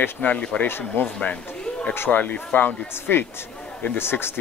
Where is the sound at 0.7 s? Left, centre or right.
Left.